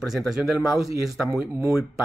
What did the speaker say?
Presentación del mouse y eso está muy, muy padre.